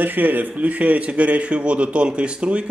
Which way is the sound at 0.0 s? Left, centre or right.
Right.